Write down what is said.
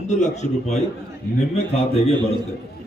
1 ಲಕ್ಷ ರೂಪಾಯಿ ನಿಮ್ಮ ಖಾತೆಗೆ ಬರುತ್ತೆ.